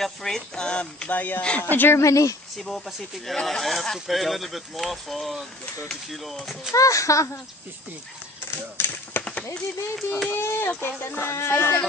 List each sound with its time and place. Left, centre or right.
0.0 s music: centre
1.0 s speech: left
2.0 s speech: left
3.4 s speech: centre
6.7 s speech: left
8.5 s speech: left
9.9 s speech: centre
10.3 s a sound: left
10.8 s speech: left
11.3 s a sound: left